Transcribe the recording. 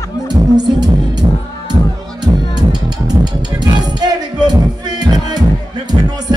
Any go feel like, if you know.